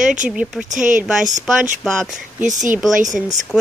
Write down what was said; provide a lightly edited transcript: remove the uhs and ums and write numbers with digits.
To be portrayed by SpongeBob, you see Blaze and Squid.